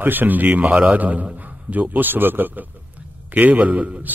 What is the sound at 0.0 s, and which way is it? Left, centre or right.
A man's voice, right.